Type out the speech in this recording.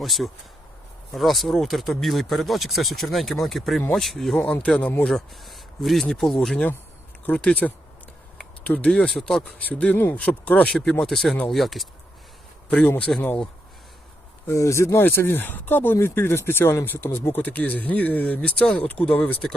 Ось раз роутер, то білий передатчик, це все чорненький маленький приймач, його антена може в різні положення крутитися. Туди, ось отак, сюди, ну, щоб краще піймати сигнал, якість прийому сигналу. З'єднається він кабелем відповідно спеціальним, що там збоку такі є місця, откуда вивести.